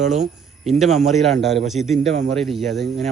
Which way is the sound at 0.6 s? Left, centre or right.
Centre.